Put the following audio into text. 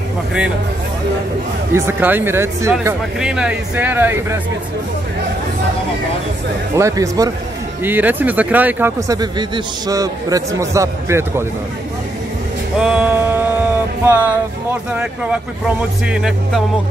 Makrina. I za kraj mi reci... Šalim se, Makrina i Zera i Breskvica. Lep izbor. I reci mi za kraj kako sebe vidiš, recimo, za 5 godina? Pa možda na nekoj ovakvoj promociji nekog tamo mog.